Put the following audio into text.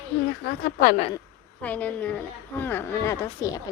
นี่นะคะ ถ้าปล่อยมันไปนานๆข้างหลังมันอาจจะเสียไป